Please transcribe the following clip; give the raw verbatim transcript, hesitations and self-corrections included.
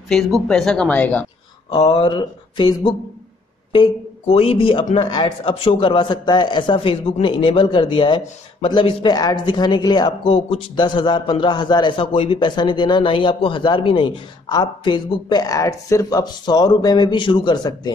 Facebook पैसा कमाएगा। और फेसबुक पे कोई भी अपना एड्स अब शो करवा सकता है, ऐसा फेसबुक ने इनेबल कर दिया है। मतलब इस पे एड्स दिखाने के लिए आपको कुछ दस हज़ार पंद्रह हज़ार ऐसा कोई भी पैसा नहीं देना, ना ही आपको हज़ार भी नहीं। आप फेसबुक पे एड्स सिर्फ अब सौ रुपये में भी शुरू कर सकते हैं।